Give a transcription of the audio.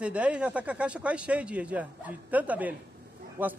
Ideia, já tá com a caixa quase cheia de tanta abelha. O